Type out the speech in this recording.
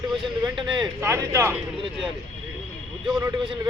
నోటిఫికేషన్లు వెంటనే సాధిద్దాం. విడుదల చేయాలి. ఉద్యోగ నోటిఫికేషన్లు.